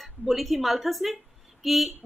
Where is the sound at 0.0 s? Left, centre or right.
Centre.